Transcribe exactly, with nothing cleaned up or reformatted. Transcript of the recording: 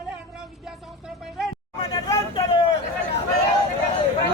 అనురాగ్ విద్యా సంస్థలపై వెంటనే.